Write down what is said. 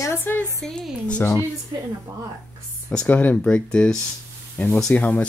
Yeah, that's what I was saying. You should just put it in a box. Let's go ahead and break this, and we'll see how much.